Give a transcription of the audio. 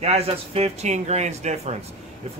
Guys, that's 15 grains difference. If